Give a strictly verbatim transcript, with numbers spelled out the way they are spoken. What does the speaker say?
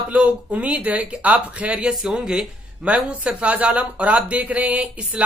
आप लोग? उम्मीद है कि आप खैरियत से होंगे। मैं हूं सरफराज आलम और आप देख रहे हैं इस्लाम।